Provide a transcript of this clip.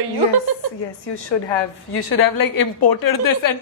You. Yes, you should have. You should have like imported this and